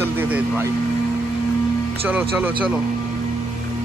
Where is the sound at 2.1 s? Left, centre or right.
Centre.